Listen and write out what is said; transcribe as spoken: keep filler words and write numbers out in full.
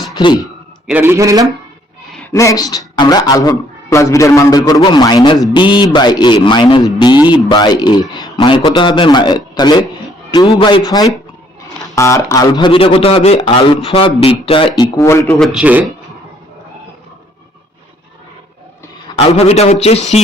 Three এটা লিখে নিলাম। নেক্সট আমরা alpha plus bitter মান বের করবো, minus b by a, minus b by a মানে কত হবে? মা- তাহলে two by five. R alpha beta কত হবে? Alpha beta equal to হচ্ছে, আলফা বিটা হচ্ছে সি।